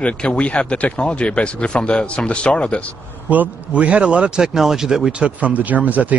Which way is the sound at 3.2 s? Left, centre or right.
Right.